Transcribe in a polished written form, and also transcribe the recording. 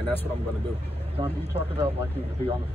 And that's what I'm going to do. Don, you talked about liking to be on the